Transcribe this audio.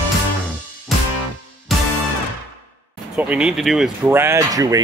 So what we need to do is graduate.